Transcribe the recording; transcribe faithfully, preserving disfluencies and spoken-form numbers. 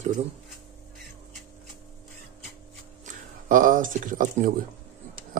Diyorum. Aa, sıkış atmıyor bu.